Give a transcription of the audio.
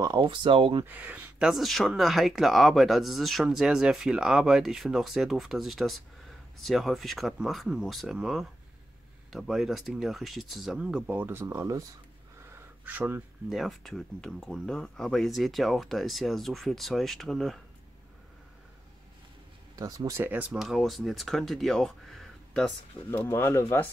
Aufsaugen. Das ist schon eine heikle Arbeit, also es ist schon sehr, sehr viel Arbeit. Ich finde auch sehr doof, dass ich das sehr häufig gerade machen muss immer. Dabei das Ding ja richtig zusammengebaut ist und alles. Schon nervtötend im Grunde. Aber ihr seht ja auch, da ist ja so viel Zeug drinne. Das muss ja erstmal raus. Und jetzt könntet ihr auch das normale Wasser